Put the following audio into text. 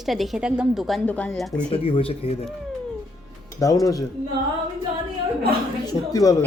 দেখে তো একদম দোকান দোকান লাগছে। পনিরটা কি হয়েছে খেয়ে দেখ, দারুণ হয়েছে। না, আমি জানি, আমি সত্যি ভালো।